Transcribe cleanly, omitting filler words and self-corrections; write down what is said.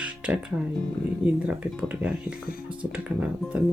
Szczeka i drapie po drzwiach, i tylko po prostu czeka na ten.